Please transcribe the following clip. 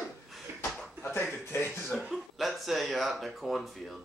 I'll take the taser. Let's say you're out in a cornfield.